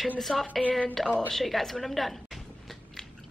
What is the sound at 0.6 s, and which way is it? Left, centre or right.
Speech, left.